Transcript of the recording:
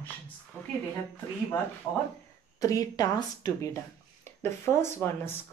Functions. Okay, they have three work or three tasks to be done. The first one is